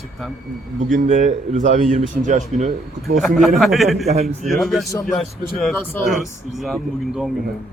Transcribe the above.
Gerçekten. Bugün de Rıza abinin 25. yaş günü. Kutlu olsun diyelim kendisine. İyi akşamlar. Yaş günü Teşekkürler, sağ olun. kutluyoruz. Rıza'nın bugün doğum günü.